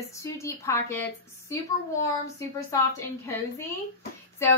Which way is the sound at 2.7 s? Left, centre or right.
Centre.